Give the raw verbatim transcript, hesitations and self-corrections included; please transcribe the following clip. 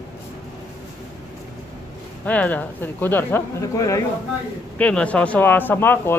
哎呀，这里过点儿。这过来有。给我们说说什么过？